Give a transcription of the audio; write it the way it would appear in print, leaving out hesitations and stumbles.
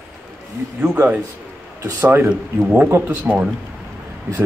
You guys decided, you woke up this morning, you said,